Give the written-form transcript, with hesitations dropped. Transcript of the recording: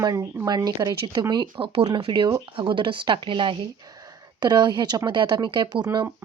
मांडणी करायची, तर मी पूर्ण व्हिडिओ अगोदरच टाकलेला आहे. तर ह्याच्यामध्ये आता मी काय पूर्ण.